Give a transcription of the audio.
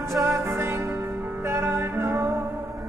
I think that I know.